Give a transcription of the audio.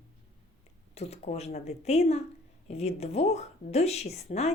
Тут кожна дитина від 2 до 16.